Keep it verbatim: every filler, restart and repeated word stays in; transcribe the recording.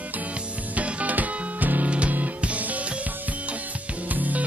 (no speech)